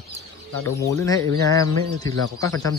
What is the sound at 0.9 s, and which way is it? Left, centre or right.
Speech, centre.